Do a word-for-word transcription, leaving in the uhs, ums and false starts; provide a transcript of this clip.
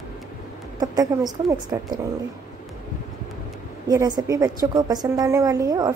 तब तक हम इसको मिक्स करते रहेंगे। ये रेसिपी बच्चों को पसंद आने वाली है और।